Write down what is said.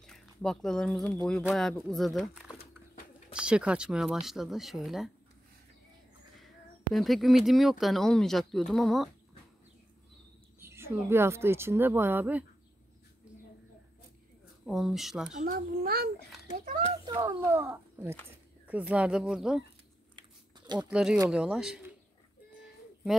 Baklalarımızın boyu bayağı bir uzadı. Çiçek açmaya başladı şöyle. Benim pek ümidim yoktu, hani olmayacak diyordum ama şu bir hafta içinde bayağı bir olmuşlar. Ama bunlar ne zaman doğumu? Evet. Kızlar da burada otları yoluyorlar.